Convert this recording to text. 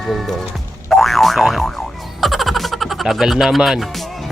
Gungdong. Tagal naman.